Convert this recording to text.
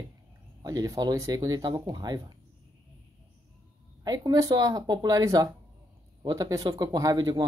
Olha, ele falou isso aí quando ele estava com raiva. Aí começou a popularizar. Outra pessoa ficou com raiva de alguma